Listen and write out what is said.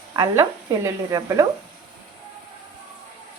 అల్లం వెల్లుల్లి రెబ్బలు.